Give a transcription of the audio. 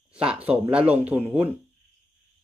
สะสมและลงทุนหุ้น